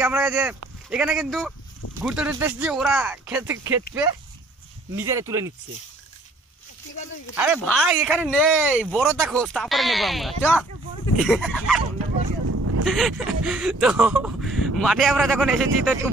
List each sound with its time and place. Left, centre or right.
0.0 s speech: centre
4.9 s speech: centre
7.3 s speech: centre
12.4 s a sound: right
12.8 s speech: centre